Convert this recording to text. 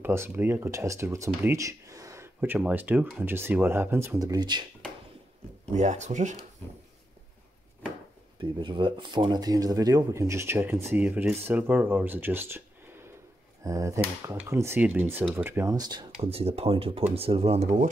Possibly I could test it with some bleach, which I might do, and just see what happens when the bleach reacts with it. Be a bit of a fun at the end of the video. We can just check and see if it is silver or is it just a thing. I couldn't see it being silver, to be honest. I couldn't see the point of putting silver on the board.